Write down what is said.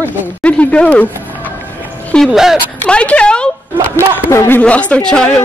Where did he go? He left. Michael! We lost our child.